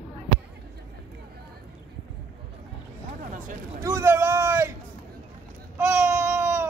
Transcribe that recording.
To the right. Oh!